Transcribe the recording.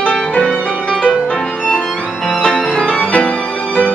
(no speech)